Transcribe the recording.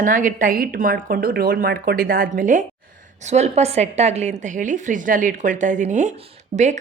ಚೆನ್ನಾಗಿ ಟೈಟ್ ಮಾಡಿಕೊಂಡು ರೋಲ್ ಮಾಡ್ಕೊಂಡಿದ್ದಾದಮೇಲೆ ಸ್ವಲ್ಪ ಸೆಟ್ ಆಗಲಿ ಅಂತ ಹೇಳಿ ಫ್ರಿಜ್ನಲ್ಲಿ ಇಟ್ಕೊಳ್ತಾ ಇದ್ದೀನಿ.